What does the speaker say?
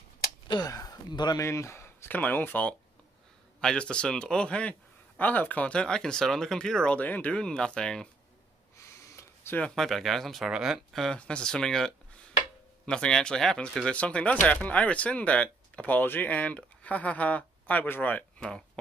But I mean, it's kind of my own fault. I just assumed, oh hey, I'll have content, I can sit on the computer all day and do nothing. So yeah, my bad guys, I'm sorry about that. That's assuming that nothing actually happens, because if something does happen, I rescind that apology and ha ha ha, I was right. No.